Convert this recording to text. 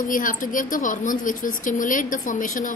We have to give the hormones which will stimulate the formation of